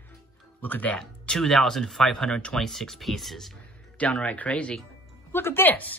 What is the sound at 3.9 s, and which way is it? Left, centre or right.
Speech, left.